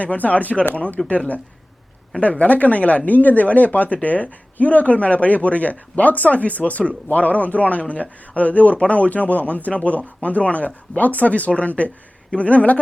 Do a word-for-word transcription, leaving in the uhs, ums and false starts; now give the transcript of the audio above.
ஃபேன்ஸும் அடிச்சு கிடக்கணும் ட்விட்டரில். ஏன்டா விளக்கணைங்களா, நீங்கள் இந்த வேலையை பார்த்துட்டு ஹீரோக்கள் மேலே பழிய போடுறீங்க. பாக்ஸ் ஆஃபீஸ் வசூல் வார வாரம் வந்துருவானுங்க இவனுங்க. அதாவது ஒரு படம் ஓடிச்சுன்னா போதும், வந்துச்சுன்னா போதும் வந்துருவானுங்க பாக்ஸ் ஆஃபீஸ் சொல்கிறேன்ட்டு. இவனுக்கு என்ன விளக்க.